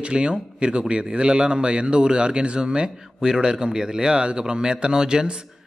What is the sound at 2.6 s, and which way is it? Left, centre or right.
Speech, right.